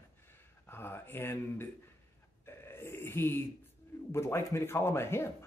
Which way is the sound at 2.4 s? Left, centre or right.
Left.